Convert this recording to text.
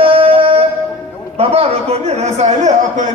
Bàbá àròkọ ní ìrẹsà ilé ọkọ.